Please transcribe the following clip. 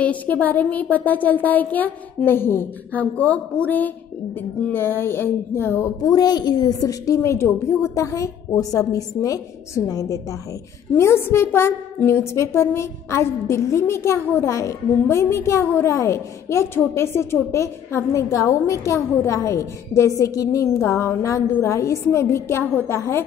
देश के बारे में ही पता चलता है क्या? नहीं, हमको पूरे पूरे सृष्टि में जो भी होता है वो सब इसमें सुनाई देता है। न्यूज़पेपर में आज दिल्ली में क्या हो रहा है, मुंबई में क्या हो रहा है, या छोटे से छोटे अपने गाँव में क्या हो रहा है, जैसे कि नीमगांव, नांदुरा, इसमें भी क्या होता है।